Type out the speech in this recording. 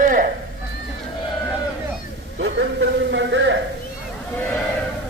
조선독립만세!